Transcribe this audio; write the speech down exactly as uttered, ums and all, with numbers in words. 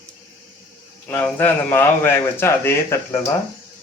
நான் வந்து அந்த மாவு வேக வச்சா அதே தட்டில் தான்.